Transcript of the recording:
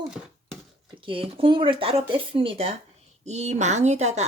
이렇게 국물을 따로 뺐습니다. 이 망에다가.